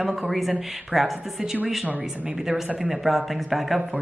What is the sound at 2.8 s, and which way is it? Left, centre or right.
Speech, centre.